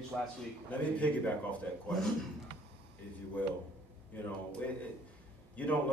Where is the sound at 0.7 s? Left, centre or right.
Left.